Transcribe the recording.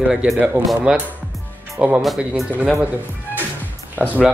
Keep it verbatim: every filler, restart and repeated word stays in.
Ini lagi ada Om Mamat. Om Mamat lagi ngencengin apa tuh? As belakang.